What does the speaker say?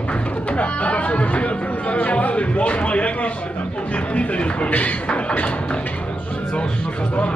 Chłop ma jakieś obietnice niespełnione. Co? 18.